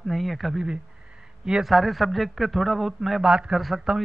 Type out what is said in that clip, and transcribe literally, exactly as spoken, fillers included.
नहीं है कभी भी। ये सारे सब्जेक्ट पे थोड़ा बहुत मैं बात कर सकता हूँ।